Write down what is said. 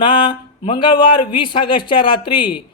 पुन्हा मंगळवार 20 ऑगस्टच्या रात्री.